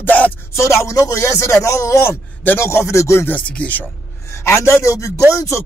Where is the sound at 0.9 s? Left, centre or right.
Left.